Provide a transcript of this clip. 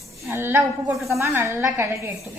நல்லா உப்பு போட்டுக்கோமா, நல்லா கிளறி எடுத்துக்கோ.